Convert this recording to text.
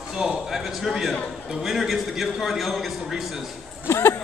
So I have a trivia. The winner gets the gift card, the other one gets the Reese's.